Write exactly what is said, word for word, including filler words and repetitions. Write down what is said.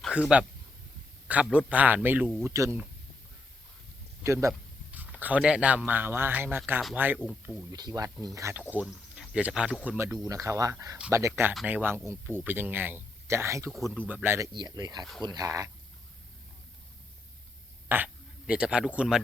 คือแบบ ขับรถผ่านไม่รู้จน จนแบบ เขาแนะนำมาว่าให้มากราบไหว้องค์ปู่อยู่ที่วัดนี้ค่ะทุกคน เดี๋ยวจะพาทุกคนมาดูนะคะว่า บรรยากาศในวังองค์ปู่เป็นยังไง จะให้ทุกคนดูแบบรายละเอียดเลยค่ะทุกคนค่ะ อ่ะ เดี๋ยวจะพาทุกคนมา